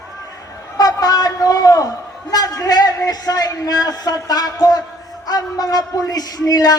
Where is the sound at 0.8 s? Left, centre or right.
Left.